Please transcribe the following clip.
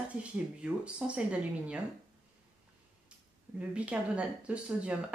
Certifié bio, sans sel d'aluminium. Le bicarbonate de sodium.